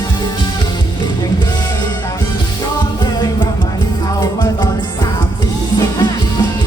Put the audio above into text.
ยังเคยตังน้องเอ๋ยมาใหม่เอามาตอน3 4 5